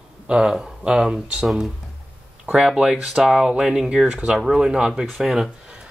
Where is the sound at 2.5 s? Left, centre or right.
Centre.